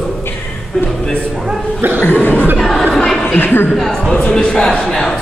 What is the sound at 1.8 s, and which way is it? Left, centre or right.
Cough, right.